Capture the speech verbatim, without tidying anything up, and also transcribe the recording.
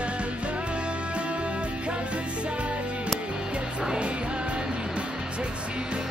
Love comes inside you, gets behind you, takes you.